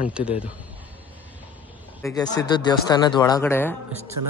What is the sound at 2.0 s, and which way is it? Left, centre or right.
Speech, centre.